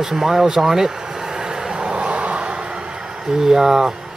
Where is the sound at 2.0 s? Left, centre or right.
Right.